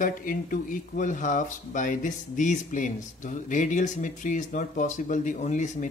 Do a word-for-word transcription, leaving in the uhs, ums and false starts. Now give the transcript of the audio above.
Cut into equal halves by this these planes. The radial symmetry is not possible. The only symmetry.